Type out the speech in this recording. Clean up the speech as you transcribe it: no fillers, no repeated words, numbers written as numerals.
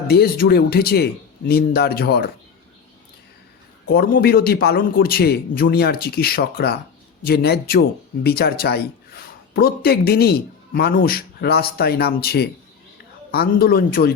দেশ জুড়ে উঠেছে নিন্দার ঝড়। কর্মবিরতি পালন করছে জুনিয়র চিকিৎসকরা, যে ন্যায্য বিচার চাই। প্রত্যেক দিনই মানুষ রাস্তায় নামছে, আন্দোলন চলছে।